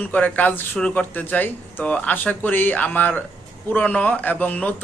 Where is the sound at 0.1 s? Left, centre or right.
Left.